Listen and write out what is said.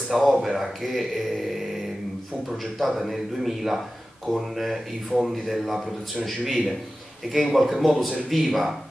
Questa opera che fu progettata nel 2000 con i fondi della Protezione Civile e che in qualche modo serviva